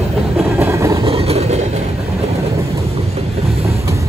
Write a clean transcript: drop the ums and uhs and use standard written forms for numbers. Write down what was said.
(no speech)